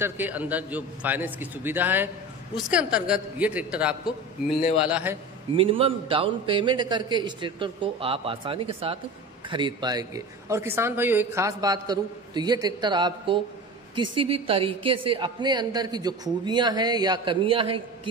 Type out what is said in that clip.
के अंदर जो फाइनेंस की सुविधा है उसके अंतर्गत ये ट्रैक्टर आपको मिलने वाला है। Minimum down payment करके इस ट्रैक्टर को आप आसानी के साथ खरीद पाएंगे। और किसान भाइयों, एक खास बात करूं तो ये ट्रैक्टर आपको किसी भी तरीके से अपने अंदर की जो खूबियां हैं या कमियां हैं।